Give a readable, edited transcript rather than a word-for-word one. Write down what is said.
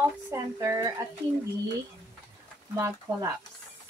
Off-center at hindi mag-collapse.